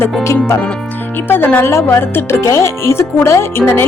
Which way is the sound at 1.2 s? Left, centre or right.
Left.